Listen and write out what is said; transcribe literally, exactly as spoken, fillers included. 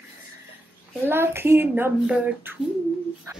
Lucky number two.